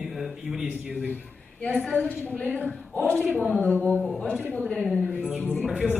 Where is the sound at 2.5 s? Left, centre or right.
Left.